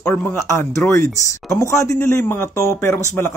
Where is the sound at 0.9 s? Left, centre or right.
Left.